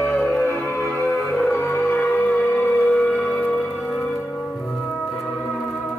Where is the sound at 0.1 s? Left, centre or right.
Left.